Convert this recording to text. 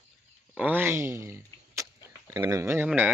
โอ้ย อันนั้นไม่ธรรมดา